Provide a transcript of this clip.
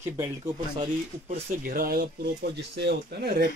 Belt के ऊपर सारी ऊपर से घेरा आएगा प्रॉपर, जिससे होता है ना।